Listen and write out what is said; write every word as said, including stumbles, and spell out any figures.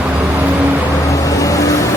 (no speech)